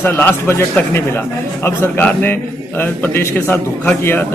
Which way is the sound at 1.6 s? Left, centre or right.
Left.